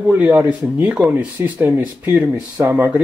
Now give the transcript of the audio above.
არის Nikon-ის სისტემის ფირმის სამაგრი.